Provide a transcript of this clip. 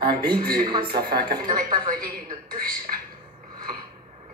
Un bide et ça fait un carton. Je n'aurais pas volé une autre douche.